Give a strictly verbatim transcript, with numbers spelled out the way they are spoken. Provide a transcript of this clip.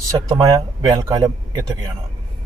ശക്തമായ വേനൽക്കാലം എത്തുകയാണ്.